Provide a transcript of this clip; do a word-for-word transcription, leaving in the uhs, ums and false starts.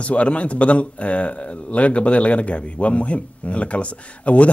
Waa arrimo inta badan eh, laga gabaday lagana gaabiyey. Waa muhiim in la kala s- awoodaha.